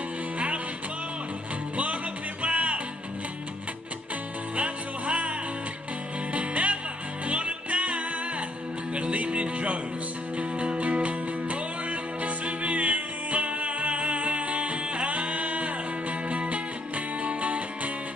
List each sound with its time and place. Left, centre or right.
2.4 s music: right
4.6 s music: right
6.3 s music: right